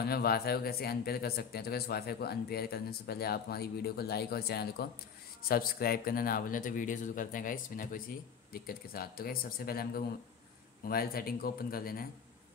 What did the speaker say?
में वाईफाई को कैसे अनपेयर कर सकते हैं। तो गाइस वाईफाई को अनपेयर करने से पहले आप हमारी वीडियो को लाइक और चैनल को सब्सक्राइब करना ना भूलें। तो वीडियो शुरू करते हैं गाइस बिना किसी दिक्कत के साथ। तो गाइस सबसे पहले हमको मोबाइल सेटिंग को ओपन कर लेना है।